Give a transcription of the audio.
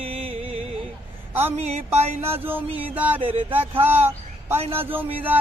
আমি পাই না জমিদারের দেখা, পাই না জমিদার।